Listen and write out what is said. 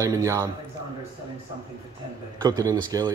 Mignon. Cooked it in the skillet.